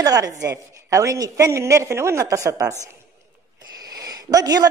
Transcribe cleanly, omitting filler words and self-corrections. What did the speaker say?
Ɣer zdat. Ad wen-nini tanemmirt-nwen aṭas, aṭas. Donc, di la